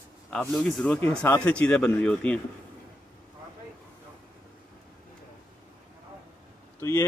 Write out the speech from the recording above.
आप लोगों की ज़रूरत के हिसाब से चीज़ें बन रही होती हैं। तो ये।